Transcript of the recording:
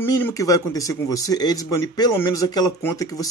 O mínimo que vai acontecer com você é eles banir pelo menos aquela conta que você